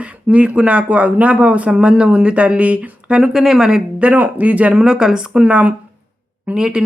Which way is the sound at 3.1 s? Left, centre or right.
Centre.